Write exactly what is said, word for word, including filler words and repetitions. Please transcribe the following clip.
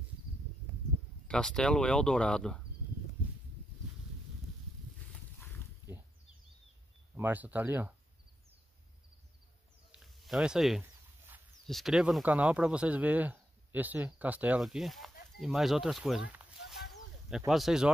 Castelo Eldorado. A Márcia tá ali, ó. Então é isso aí. Se inscreva no canal para vocês verem esse castelo aqui e mais outras coisas. É quase seis horas.